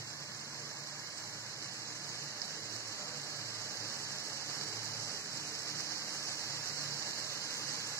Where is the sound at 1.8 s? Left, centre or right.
Left.